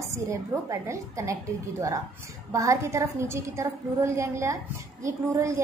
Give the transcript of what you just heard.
सेरेब्रोपेडल connective के द्वारा। बाहर की तरफ नीचे की तरफ प्लूरल गैंग्लिया, ये प्लूरल।